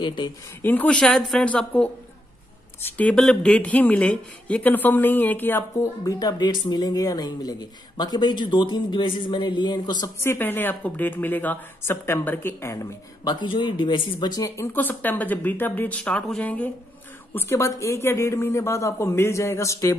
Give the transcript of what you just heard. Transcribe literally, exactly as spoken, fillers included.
Eight ए, इनको शायद friends आपको स्टेबल अपडेट ही मिले, ये कंफर्म नहीं है कि आपको बीटा अपडेट्स मिलेंगे या नहीं मिलेंगे। बाकी भाई जो दो तीन डिवाइसेस मैंने लिए हैं इनको सबसे पहले आपको अपडेट मिलेगा सितंबर के एंड में। बाकी जो ये डिवाइसेस बचे हैं इनको सितंबर जब beta update start हो जाएंगे उसके बाद एक या डेढ़ महीने बाद आपको मिल जाएगा स्टेबल।